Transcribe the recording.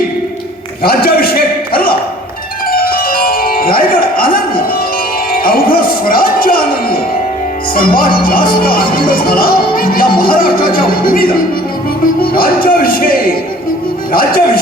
राज्याभिषेक ठरला. रायगड आनंद, अवघ स्वराज्य आनंद. सर्वात जास्त आनंद झाला या महाराष्ट्राच्या भूमीला. राज्याभिषेक, राज्याभिषेक.